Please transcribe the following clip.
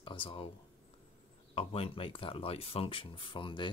as I won't make that light function from this.